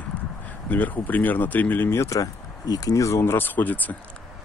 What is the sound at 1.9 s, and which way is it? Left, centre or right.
Speech, left.